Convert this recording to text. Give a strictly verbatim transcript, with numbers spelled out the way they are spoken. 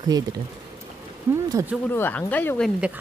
그 애들은. 음, 저쪽으로 안 가려고 했는데.